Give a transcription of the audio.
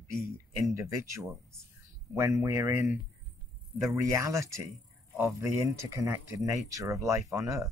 Be individuals when we're in the reality of the interconnected nature of life on Earth.